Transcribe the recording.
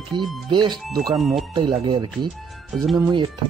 কি বেস্ট দোকান মোরটাই লাগে আর কি। ওই জন্য মুই।